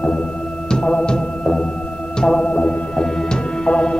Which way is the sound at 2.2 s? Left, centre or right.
Centre.